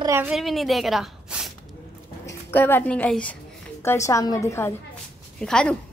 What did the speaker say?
रहे हैं फिर भी नहीं देख रहा। कोई बात नहीं गाइस, कल शाम में दिखा दूँ।